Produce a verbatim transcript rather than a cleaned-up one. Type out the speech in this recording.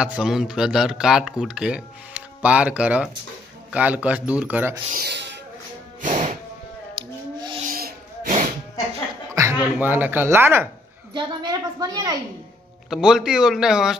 समुद्र दर काट कूट के पार कर, काल कष्ट दूर कर। भगवान ला ना ज्यादा मेरे पास बनिएगा ही तो बोलती हो नहीं।